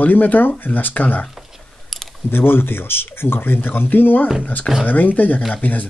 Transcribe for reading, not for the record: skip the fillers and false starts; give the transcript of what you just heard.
Voltímetro en la escala de voltios en corriente continua, la escala de 20, ya que la pila es de